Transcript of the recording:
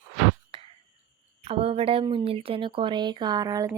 അപ്പോൾ ഇവിടെ മുന്നിൽ തന്നെ കുറേ കാറുകൾ.